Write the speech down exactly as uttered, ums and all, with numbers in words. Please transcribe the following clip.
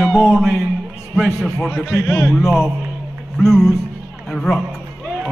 The morning, special for the people who love blues and rock.